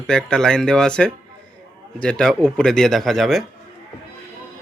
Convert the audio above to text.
একটা লাইন দেওয়া আছে, যেটা উপরে দিয়ে দেখা যাবে।